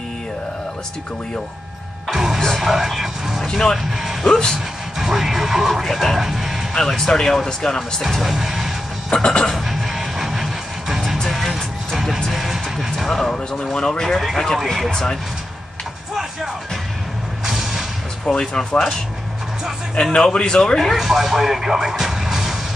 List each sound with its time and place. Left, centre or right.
2.0 s music: centre
2.5 s speech: centre
3.4 s speech: centre
4.0 s speech: centre
6.7 s speech: centre
8.0 s music: centre
9.1 s speech: centre
9.7 s music: centre
13.0 s speech: centre
17.5 s music: centre
18.2 s speech: left
20.0 s speech: left
20.9 s speech: centre